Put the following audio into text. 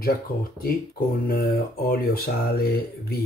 Già cotti con olio, sale, vino.